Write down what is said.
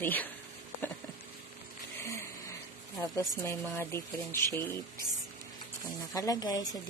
Tapos may mga different shapes ang nakalagay sa